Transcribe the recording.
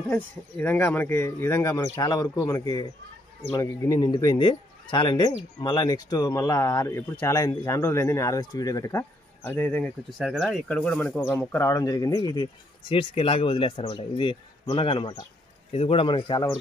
Friends, ఈ విధంగా మనకి చాలా వరకు మనకి గిన్నె నిండిపోయింది చాలండి. మళ్ళీ నెక్స్ట్ మళ్ళీ ఎప్పుడు చాలా అయింది, చాలా రోజులు అయింది నేను హార్వెస్ట్ వీడియో పెట్టక. అదేవిధంగా ఇక్కడ చూసారు కదా, ఇక్కడ కూడా మనకు ఒక మొక్క రావడం జరిగింది. ఇది సీడ్స్కి ఇలాగే వదిలేస్తారనమాట. ఇది మునగ అనమాట. ఇది కూడా మనకి చాలా వరకు.